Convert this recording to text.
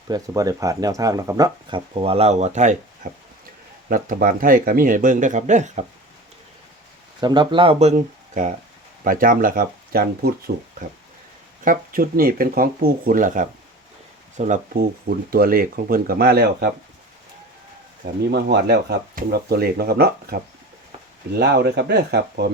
เพื่อสิบ่ได้พลาดแนวทางเนาะครับเนาะครับเพราะว่าเล่าวว่าไทยครับ รัฐบาลไทยก็มีให้เบิ่งเด้อครับเด้อครับ สำหรับลาวเบิ่งก็ประจำละครับ จันทร์พุธศุกร์ครับ ครับชุดนี้เป็นของปู่ขุนล่ะครับ สำหรับปู่ขุนตัวเลขของเพิ่นก็มาแล้วครับ ก็มีมาฮอดแล้วครับสำหรับตัวเลขเนาะครับเนาะครับ เป็นลาวเด้อครับเด้อครับพอ